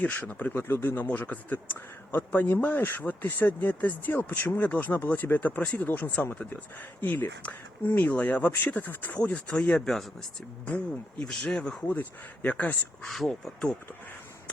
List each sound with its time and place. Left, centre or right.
0.0 s speech: left
1.0 s speech: left
9.8 s speech: centre
11.3 s speech: centre
11.9 s speech: left
13.1 s speech: centre